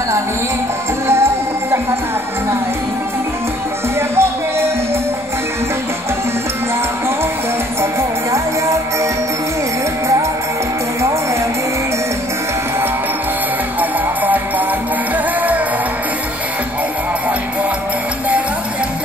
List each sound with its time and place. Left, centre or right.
1.0 s music: right
4.1 s music: right
7.8 s music: right
13.7 s music: right